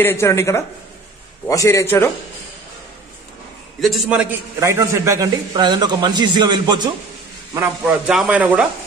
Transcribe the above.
Area ఇచ్చారండి. ఇక్కడ wash area ఇచ్చాడు. ఇది వచ్చేసి మనకి right hand set back అండి. ప్రజెంట్ ఒక మనిషి ఈజీగా వెళ్ళిపోవచ్చు మన జామ్ అయినా కూడా.